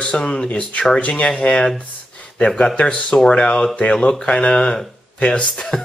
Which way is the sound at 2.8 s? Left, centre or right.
Left.